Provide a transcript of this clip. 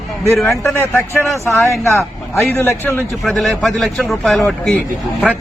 మీరు వెంటనే తక్షణ సహాయంగా 5 లక్షల నుంచి 10 లక్షల రూపాయల వరకు.